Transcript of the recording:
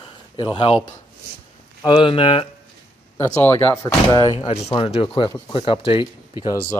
It'll help. Other than that, that's all I got for today. I just want to do a quick update because